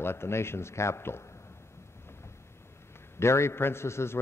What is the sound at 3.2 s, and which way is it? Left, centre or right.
A man's voice, left.